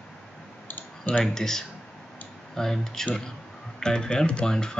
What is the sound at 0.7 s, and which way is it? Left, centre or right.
Clicking, left.